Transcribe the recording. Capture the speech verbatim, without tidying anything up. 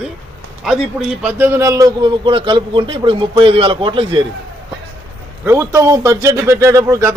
అది ఇప్పుడు ఈ పద్దెనిమిది నెలలు కూడా కలుపుకుంటే ఇప్పుడు ముప్పై ఐదు వేల కోట్లకు చేరింది. ప్రభుత్వం బడ్జెట్ పెట్టేటప్పుడు గత.